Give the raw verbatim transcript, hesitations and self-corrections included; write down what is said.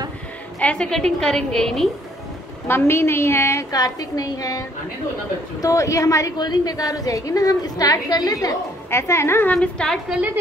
ऐसे कटिंग करेंगे ही नहीं, मम्मी नहीं है, कार्तिक नहीं है, आने दो ना बच्चों। तो ये हमारी कोल्ड ड्रिंक बेकार हो जाएगी ना। हम स्टार्ट कर लेते हैं, ऐसा है ना, हम स्टार्ट कर लेते हैं।